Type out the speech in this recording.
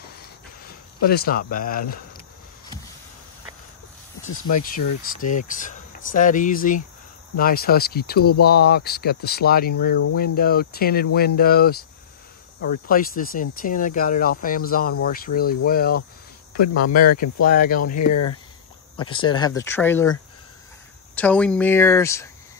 But it's not bad. Just make sure it sticks. It's that easy. Nice Huskee toolbox. Got the sliding rear window, tinted windows. I replaced this antenna, got it off Amazon, works really well. Put my American flag on here. Like I said, I have the trailer towing mirrors.